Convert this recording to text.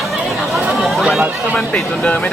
คือมันติดจนเดินไม่